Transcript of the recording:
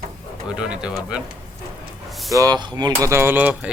ওইটাও নিতে পারবেন। তো মূল কথা হলো।